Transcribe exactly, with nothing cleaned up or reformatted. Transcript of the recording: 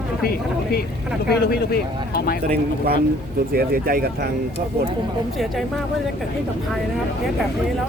พี่พี่ลูกพี่ลูกพี่ลูกพี่เอาไหม แสดงความสูญเสียเสียใจกับทางครอบครัว ผมผมเสียใจมากว่าจะเกิดขึ้นกับใครนะครับเคสแบบนี้แล้ว